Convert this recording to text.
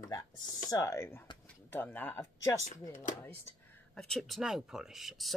That so done that. I've just realised I've chipped nail polish. So.